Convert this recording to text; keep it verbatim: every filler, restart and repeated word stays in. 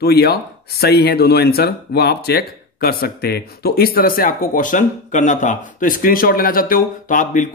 तो यह सही है दोनों आंसर, वो आप चेक कर सकते हैं। तो इस तरह से आपको क्वेश्चन करना था। तो स्क्रीनशॉट लेना चाहते हो तो आप बिल्कुल।